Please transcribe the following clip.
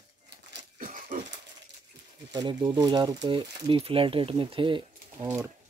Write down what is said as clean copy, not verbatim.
पहले 2-2 हज़ार रुपये भी फ्लैट रेट में थे और।